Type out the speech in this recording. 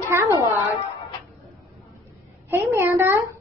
Catalog. Hey, Manda.